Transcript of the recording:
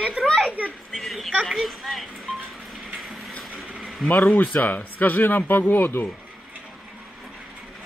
Метро идет, как Маруся, скажи нам погоду.